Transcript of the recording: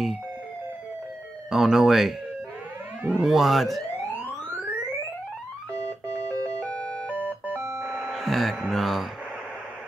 Oh, no way. What? Heck no.